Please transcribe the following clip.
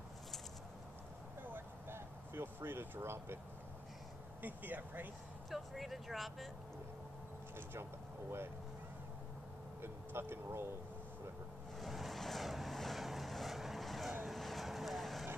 Better watch your back. Feel free to drop it. Yeah, right? Feel free to drop it. Yeah. And jump away. And tuck and roll, whatever. Oh, crap.